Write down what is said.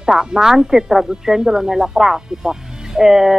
Ma anche traducendolo nella pratica.